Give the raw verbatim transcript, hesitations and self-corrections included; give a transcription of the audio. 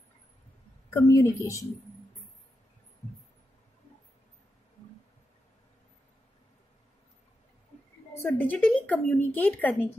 Communication. So digitally communicate करने के